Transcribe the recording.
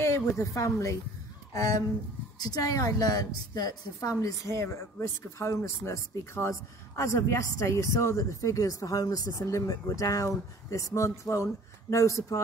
Here with the family. Today I learnt that the families here are at risk of homelessness because as of yesterday you saw that the figures for homelessness in Limerick were down this month. Well, no surprise.